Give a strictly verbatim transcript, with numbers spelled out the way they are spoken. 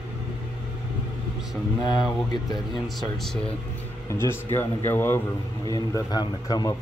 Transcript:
So now we'll get that insert set, and just gonna go over, we ended up having to come up